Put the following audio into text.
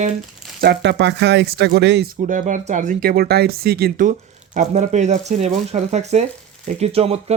চারটা পাখা এক্সট্রা করে, screwdriver, charging cable, type C কিন্তু আপনারা পেয়ে যাচ্ছেন এবং সাথে থাকছে একটি চমৎকার।